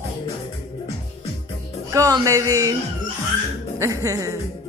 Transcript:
Go on, baby.